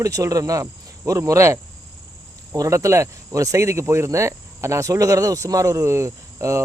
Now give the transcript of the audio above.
எப்படி சொல்கிறேன்னா, ஒரு முறை ஒரு இடத்துல ஒரு செய்திக்கு போயிருந்தேன். நான் சொல்லுகிறது சுமார் ஒரு